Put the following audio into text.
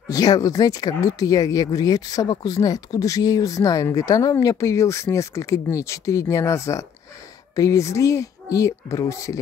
Я, вот знаете, как будто я говорю, я эту собаку знаю, откуда же я ее знаю? Он говорит, она у меня появилась несколько дней, 4 дня назад. Привезли и бросили.